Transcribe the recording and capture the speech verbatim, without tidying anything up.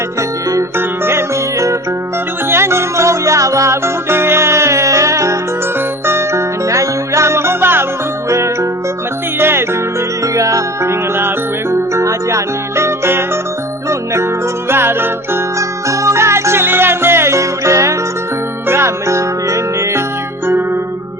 ထက်တယ်ထင်ခဲ့မိတယ်လူရမ်းကြီးမဟုတ်ရပါဘူးတကယ်အနိုင်ယူတာမဟုတ်ပါဘူးကွယ်မသိတဲ့သူတွေကမင်္ဂလာပွဲကိုအားကြနေလိမ့်မယ်တို့နှစ်ကူကတော့ကိုကချစ်လျက်နဲ့ယူတယ်သူကမချစ်ဘဲနဲ့ယူ။